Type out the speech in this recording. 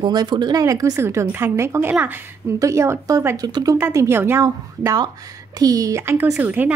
Của người phụ nữ này là cư xử trưởng thành đấy, có nghĩa là tôi yêu tôi và chúng ta tìm hiểu nhau đó, thì anh cư xử thế nào?